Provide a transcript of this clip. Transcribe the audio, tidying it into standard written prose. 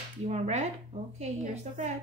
You want red? Okay, here's the red.